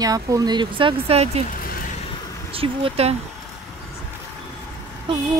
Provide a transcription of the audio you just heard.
Полный рюкзак сзади чего-то.